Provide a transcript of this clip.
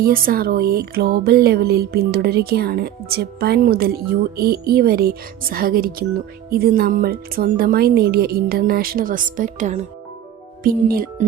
ISROയെ global ലെവലിൽ പിന്തുടരുകയാണ്. Japan മുതൽ UAE വരെ സഹകരിക്കുന്നു. ഇത് നമ്മൾ സ്വന്തമായി നേടിയ ഇന്റർനാഷണൽ റെസ്പെക്റ്റാണ്. പിന്നിൽ.